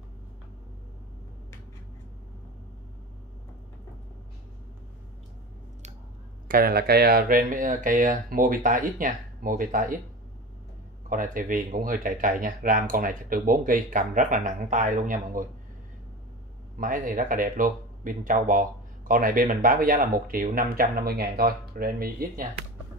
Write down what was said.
Cây này là cây Redmi, cây Mobita X nha, Mobita X. Con này thì viền cũng hơi trầy trầy nha. RAM con này chắc được 4 GB, cầm rất là nặng tay luôn nha mọi người. Máy thì rất là đẹp luôn, pin trâu bò. Con này bên mình bán với giá là 1.550.000 thôi, Redmi X nha.